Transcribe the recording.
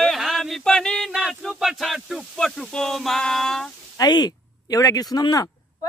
हामी पनि नाच्नु पर्छ टुप्पो टुप्पोमा। आई एउटा गीत सुनौँ न।